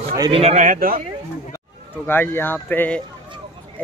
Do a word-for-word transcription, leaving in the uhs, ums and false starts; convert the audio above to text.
तो गाइस यहाँ पे।